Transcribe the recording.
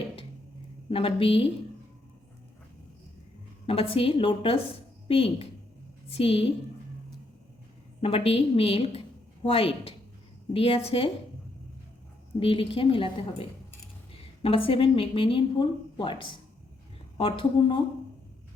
Number B. Number C, lotus pink, C. Number D, milk white. D আছে, D লিখে মেলাতে হবে। Number 7, make meaningful words. অর্থপূর্ণ।